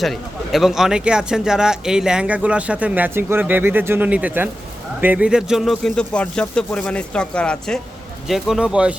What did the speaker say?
এবং অনেকে আছেন যারা এই লেহেঙ্গাগুলোর সাথে ম্যাচিং করে বেবিদের জন্য নিতে চান, বেবিদের জন্য কিন্তু পর্যাপ্ত পরিমাণে স্টক করা আছে, যে কোনো বয়স।